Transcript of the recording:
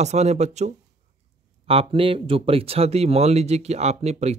आसान है बच्चों। आपने जो परीक्षा दी, मान लीजिए कि आपने परीक्षा